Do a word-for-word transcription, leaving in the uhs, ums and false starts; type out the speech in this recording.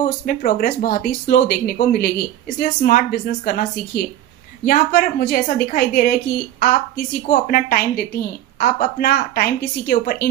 उसमें प्रोग्रेस बहुत ही स्लो देखने को मिलेगी। इसलिए स्मार्ट बिजनेस करना सीखिए। यहाँ पर मुझे ऐसा दिखाई दे रहा है कि आप किसी को अपना टाइम देते हैं, आप अपना टाइम किसी के ऊपर।